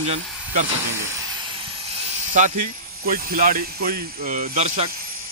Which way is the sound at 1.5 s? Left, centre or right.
Centre.